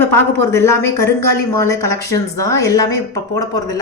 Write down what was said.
இப்போ பார்க்க போகிறது எல்லாமே கருங்காலி மாலை கலெக்ஷன்ஸ் தான். எல்லாமே இப்போ போட போகிறது.